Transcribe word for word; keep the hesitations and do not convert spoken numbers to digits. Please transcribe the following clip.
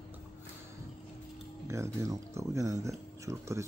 Geldiği nokta bu genelde çocuklar için.